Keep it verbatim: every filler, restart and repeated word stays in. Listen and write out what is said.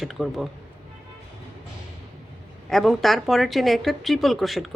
করব এবং তারপরের চেনে একটা ট্রিপল ক্রোশেট।